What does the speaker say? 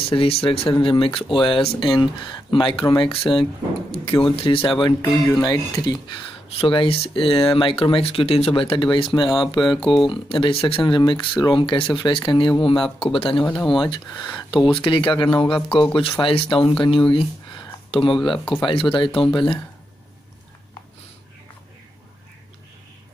Resurrection Remix OS in Micromax Q372 Unite 3। So guys, Micromax Q372 device में आपको resurrection remix रोम कैसे flash करनी है वो मैं आपको बताने वाला हूँ आज। तो उसके लिए क्या करना होगा, आपको कुछ फाइल्स डाउन करनी होगी। तो मैं आपको फाइल्स बता देता हूँ पहले।